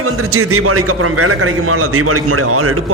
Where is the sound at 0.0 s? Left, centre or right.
Right.